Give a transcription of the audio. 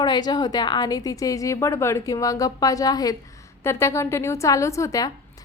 सोडायच्या होत्या आणि तिची जी बडबड किंवा गप्पा ज्या आहेत तर त्या कंटिन्यू चालूच होत्या.